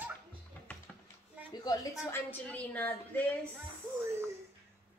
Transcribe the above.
We got little Angelina this.